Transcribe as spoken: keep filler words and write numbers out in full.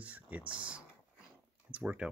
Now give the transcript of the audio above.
It's, it's worked out.